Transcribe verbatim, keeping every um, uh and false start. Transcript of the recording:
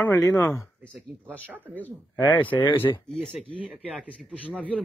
Ali no... Esse aqui empurra chata mesmo. É, esse aí, esse aí. E esse aqui é aquele que puxa os navios.